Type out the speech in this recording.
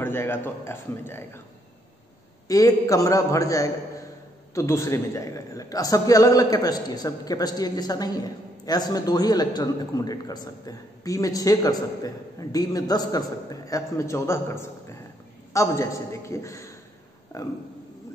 भर जाएगा तो एफ में जाएगा, एक कमरा भर जाएगा तो दूसरे में जाएगा इलेक्ट्रॉन। सबकी अलग अलग कैपेसिटी है, सबकी कैपेसिटी एक जैसा नहीं है। एस में 2 ही इलेक्ट्रॉन एकोमोडेट कर सकते हैं, पी में 6 कर सकते हैं, डी में 10 कर सकते हैं, एफ में 14 कर सकते हैं। अब जैसे देखिए,